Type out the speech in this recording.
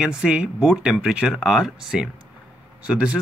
Can say both temperature are same. So this is